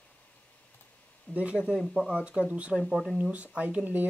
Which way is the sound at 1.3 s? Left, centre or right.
Left.